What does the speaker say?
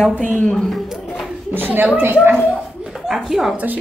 O chinelo tem... Aqui, ó, tá cheio.